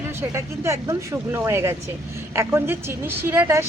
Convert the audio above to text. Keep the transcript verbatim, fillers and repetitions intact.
সেটা কিন্তু একদম শুকনো হয়ে গেছে। এখন যে চিনির শিরাটা।